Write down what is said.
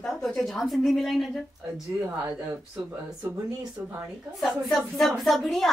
تو چئي جام سنڌي ملائين اڄ. اڄ ها، سڀني سڀاڻي کا. سڀني.